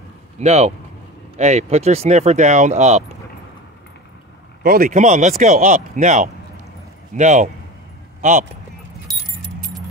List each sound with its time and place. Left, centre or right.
0.4 s speech: right
4.6 s speech: right